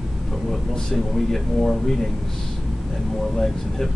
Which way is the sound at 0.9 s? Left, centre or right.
Centre.